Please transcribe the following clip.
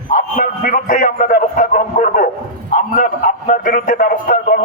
আপনার বিরুদ্ধেই আমরা ব্যবস্থা গ্রহণ করব। আমরা আপনার বিরুদ্ধে ব্যবস্থা গ্রহণ।